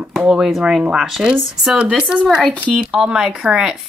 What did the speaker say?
Always wearing lashes. So this is where I keep all my current